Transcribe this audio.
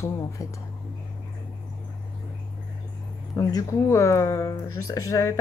En fait. Donc du coup, je savais pas.